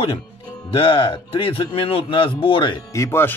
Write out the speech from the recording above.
Будем? Да, 30 минут на сборы и пошли.